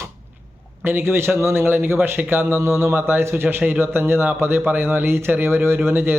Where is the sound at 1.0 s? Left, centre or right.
Right.